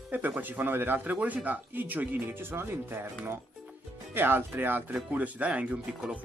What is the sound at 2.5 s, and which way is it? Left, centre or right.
Speech, right.